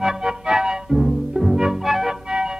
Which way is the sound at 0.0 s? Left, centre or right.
Centre.